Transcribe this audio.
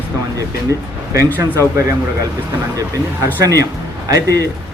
అని చెప్పింది, పెన్షన్ సౌకర్యం కూడా కల్పిస్తానని చెప్పింది, హర్షణీయం. అయితే.